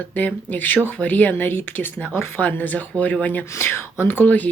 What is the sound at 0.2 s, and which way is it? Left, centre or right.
Speech, left.